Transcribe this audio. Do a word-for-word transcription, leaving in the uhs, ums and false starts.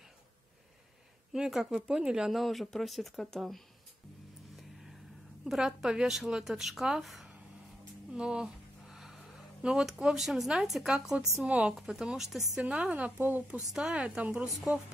Ну и, как вы поняли, она уже просит кота. Брат повешал этот шкаф, но... Ну вот, в общем, знаете, как вот смог, потому что стена, она полупустая, там брусков.